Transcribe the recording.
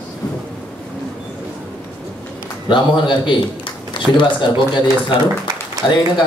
రామ్మోహన్ గారికి శ్రీనివాస్ గారు బొకే అందజేస్తున్నారు. అదేవిధంగా.